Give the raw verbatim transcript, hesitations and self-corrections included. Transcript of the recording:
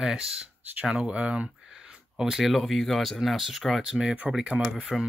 S channel. Um, obviously, a lot of you guys that have now subscribed to me have probably come over from